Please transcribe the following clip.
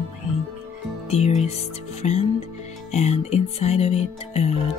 My dearest friend, and inside of it a